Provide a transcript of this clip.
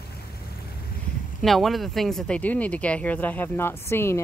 Now, one of the things that they do need to get here that I have not seen